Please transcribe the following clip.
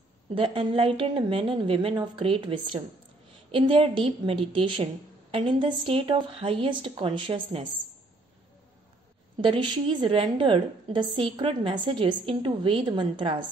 The enlightened men and women of great wisdom, in their deep meditation and in the state of highest consciousness, the rishis rendered the sacred messages into Ved mantras.